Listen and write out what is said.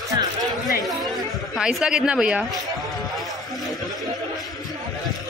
हाँ, इसका कितना भैया?